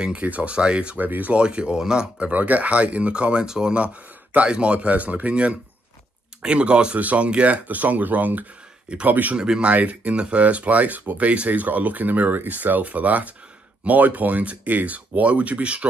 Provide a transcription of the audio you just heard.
Think it, I'll say it, whether you like it or not, whether I get hate in the comments or not, that is my personal opinion. In regards to the song, yeah, the song was wrong. It probably shouldn't have been made in the first place, but VC's got to look in the mirror at himself for that. My point is, why would you be